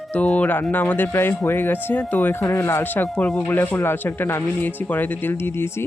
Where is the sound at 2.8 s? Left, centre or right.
Left.